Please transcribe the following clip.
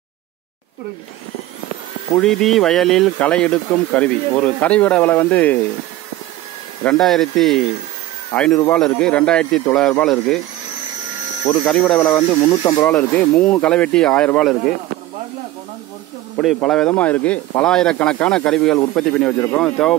புழுதி வயலில் களை எடுக்கும் கருவி. ஒரு கருவியோட விலை வந்து 2500 ரூபாயில் இருக்குது, 2900 ரூபாயில் இருக்குது. ஒரு கருவியோட விலை வந்து 350 ரூபாயில் இருக்குது. 3 களை வெட்டி 1000 ரூபாயில் இருக்குது. இப்படி பல விதமாக இருக்குது. பல ஆயிரக்கணக்கான கருவிகள் உற்பத்தி பண்ணி வச்சுருக்கோம். தேவை.